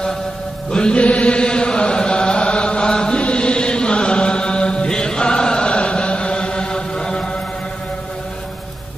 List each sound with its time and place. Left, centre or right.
0.7 s music: left
1.0 s chant: left